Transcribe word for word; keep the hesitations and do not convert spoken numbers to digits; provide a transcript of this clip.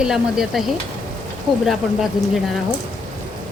तेलामध्ये आता हे खोबरं आपण भाजून घेणार आहोत.